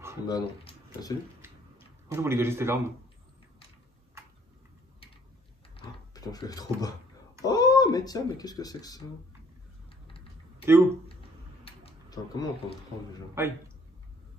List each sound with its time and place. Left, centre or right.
0.3 s speech: centre
2.0 s a man's voice: centre
5.8 s a sound: centre
7.4 s speech: centre
10.6 s speech: centre
11.6 s a sound: centre
13.4 s a man's voice: centre